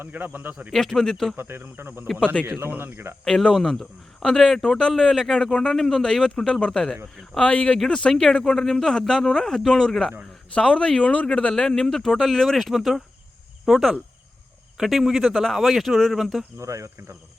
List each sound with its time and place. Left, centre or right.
0.0 s speech: right
0.7 s speech: centre
1.4 s speech: right
2.2 s speech: left
2.6 s speech: right
3.2 s speech: centre
3.5 s speech: centre
7.4 s speech: left
11.5 s speech: centre
16.6 s speech: right